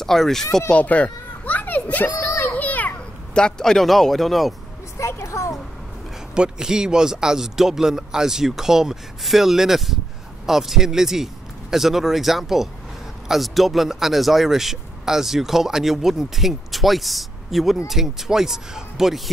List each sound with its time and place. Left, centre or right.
0.0 s speech: centre
0.7 s children playing: left
2.1 s a sound: left
3.3 s speech: centre
4.9 s a woman's voice: left
6.3 s speech: centre